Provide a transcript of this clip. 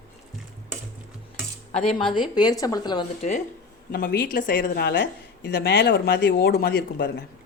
அதே மாதிரி பேரிச்சம்பழத்தில் வந்துட்டு நம்ம வீட்டில் செய்கிறதுனால இந்த மேலே ஒரு மாதிரி ஓடு மாதிரி இருக்கும் பாருங்கள்.